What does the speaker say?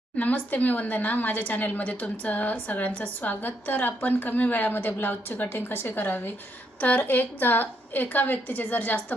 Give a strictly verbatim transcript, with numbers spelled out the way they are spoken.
नमस्ते, मी वंदना. माझ्या चॅनलमध्ये तुमचं सगळ्यांचं स्वागत. तर आपण कमी वेळामध्ये ब्लाऊजची कटिंग कशी करावी? तर एक जा एका व्यक्तीचे जर जास्त.